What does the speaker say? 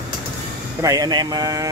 Cái này anh em.